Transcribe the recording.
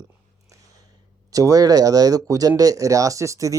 ചൊവ്വയുടെ, അതായത് കുജന്റെ രാശിസ്ഥിതി.